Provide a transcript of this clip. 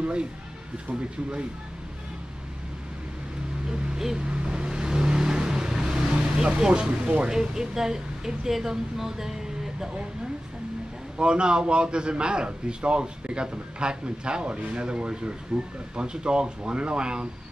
Late. It's going to be too late. If they Of course, don't report it. If they don't know the owner, something like that. Well, no, well, it doesn't matter. These dogs, they got the pack mentality. In other words, there's a bunch of dogs running around.